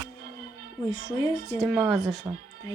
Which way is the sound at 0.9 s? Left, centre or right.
Centre.